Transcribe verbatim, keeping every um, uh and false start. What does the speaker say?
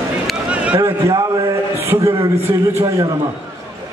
Evet, yağ ve su görevlisi lütfen yanıma.